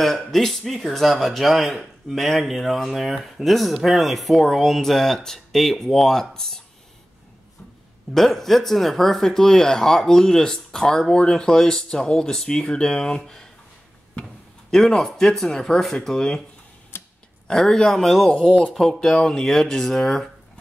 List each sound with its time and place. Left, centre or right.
0.3 s speech: centre
8.1 s speech: centre
14.7 s speech: centre
16.9 s a sound: left
17.5 s speech: centre